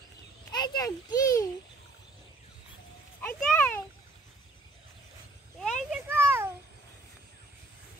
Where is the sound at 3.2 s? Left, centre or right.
Centre.